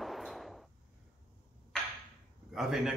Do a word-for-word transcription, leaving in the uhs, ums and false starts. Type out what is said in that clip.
Agave nectar.